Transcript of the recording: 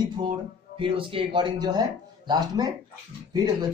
4, फिर उसके अकॉर्डिंग जो है लास्ट में फिर।